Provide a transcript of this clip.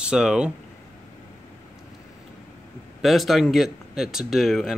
So, best I can get it to do, and